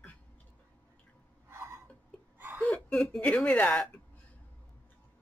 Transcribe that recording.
Give me that.